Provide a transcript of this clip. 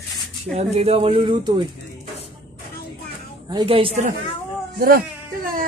Si Andre daw maluluto eh. Hi guys, tara. Tara.